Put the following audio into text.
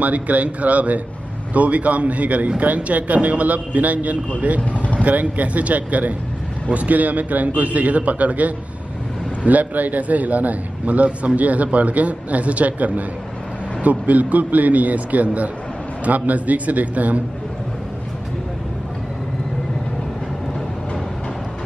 हमारी क्रैंक ख़राब है तो भी काम नहीं करेगी। क्रैंक चेक करने का मतलब बिना इंजन खोले क्रैंक कैसे चेक करें, उसके लिए हमें क्रैंक को इस तरीके से पकड़ के लेफ़्ट राइट ऐसे हिलाना है, मतलब समझिए ऐसे पकड़ के ऐसे चेक करना है। तो बिल्कुल प्ले नहीं है इसके अंदर, आप नज़दीक से देखते हैं हम।